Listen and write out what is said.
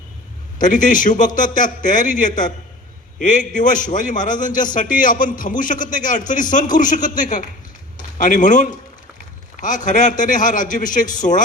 तरी ते शिवभक्त त्या तयारीने येतात. एक दिवस शिवाजी महाराजांच्यासाठी आपण थांबू शकत नाही का? अडचणी सहन करू शकत नाही का? आणि म्हणून हा खऱ्या अर्थाने हा राज्याभिषेक सोहळा.